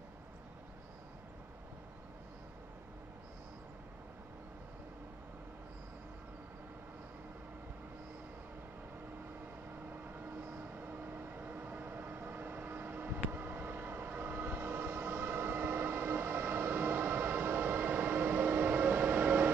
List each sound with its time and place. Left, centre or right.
10.1 s vehicle: right